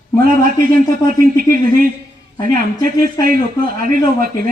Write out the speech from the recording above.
मला भारतीय जनता पार्टीने तिकीट दिली आणि आमच्यातलेच काही लोक आलेला उभा केले.